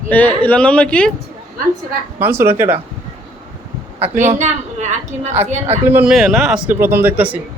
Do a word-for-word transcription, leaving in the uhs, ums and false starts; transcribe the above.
এ এলার নাম নাকি? মানসুরা। মানসুরা কেডা? আকলিমা। নাম আকলিমা। আক- আকলিমার মেয়ে না? আজকে প্রথম দেখতাছি।